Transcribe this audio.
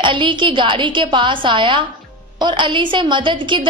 अली की गाड़ी के पास आया और अली से मदद की।